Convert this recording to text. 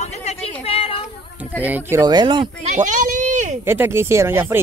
Ok, quiero verlo. Este que hicieron ya frito.